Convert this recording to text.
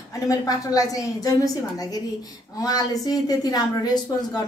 अनि मैले पास्टरलाई चाहिँ जयमसी भन्दाखेरि उहाँले चाहिँ त्यति राम्रो रेस्पोन्स गर्नु।